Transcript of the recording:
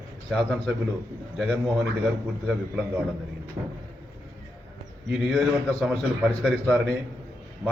శాసనసభ్యులు జగన్మోహన్ రెడ్డి గారు పూర్తిగా విఫలం కావడం జరిగింది. ఈ నియోజకవర్గ సమస్యలు పరిష్కరిస్తారని.